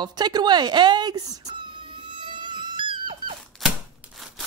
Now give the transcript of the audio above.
Take it away, eggs!